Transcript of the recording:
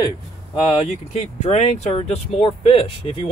You can keep drinks or just more fish if you